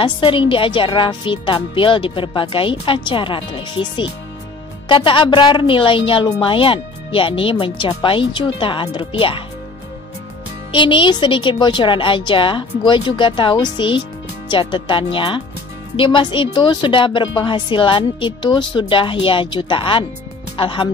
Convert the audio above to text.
Sering diajak Raffi tampil di berbagai acara televisi. Kata Abrar, nilainya lumayan, yakni mencapai jutaan rupiah. Ini sedikit bocoran aja, gue juga tahu sih catatannya. Dimas itu sudah berpenghasilan itu sudah ya jutaan.